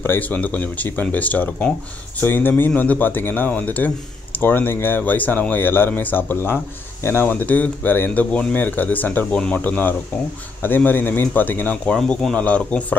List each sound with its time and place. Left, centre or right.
0.0 s speech: left
7.2 s speech: left